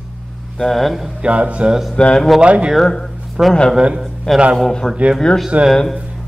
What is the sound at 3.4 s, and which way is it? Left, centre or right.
Speech, centre.